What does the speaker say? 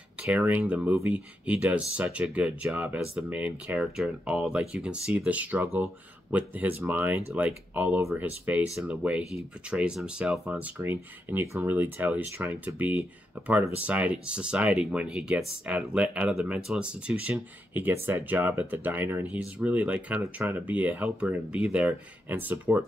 Carrying the movie. He does such a good job as the main character and all. Like, you can see the struggle with his mind, like all over his face and the way he portrays himself on screen, and you can really tell he's trying to be a part of a society. When he gets out of the mental institution, he gets that job at the diner, and he's really like kind of trying to be a helper and be there and support.